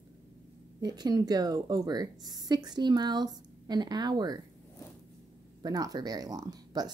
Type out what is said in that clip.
It can go over 60 miles an hour, but not for very long. But